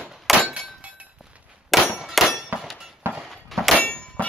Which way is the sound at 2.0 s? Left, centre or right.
Centre.